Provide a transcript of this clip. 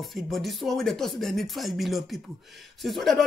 It. But this one wey they talk say they need 5 million people. Since when they don.